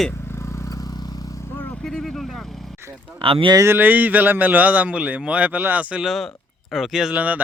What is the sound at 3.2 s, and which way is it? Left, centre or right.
Speech, right.